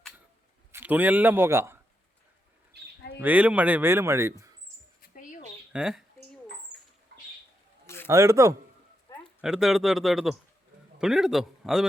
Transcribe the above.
തുണിയെല്ലാം പോക്കാ. വെയിലും മഴയും, വെയിലും മഴയും. അതെടുത്തോ, എടുത്തോ, എടുത്തോ, എടുത്തോ, എടുത്തോ, തുണി എടുത്തോ. അത്.